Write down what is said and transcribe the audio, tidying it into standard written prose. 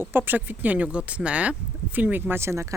Po przekwitnieniu go tnę. Filmik macie na kanale.